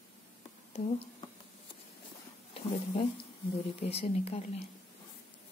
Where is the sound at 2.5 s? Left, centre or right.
Left.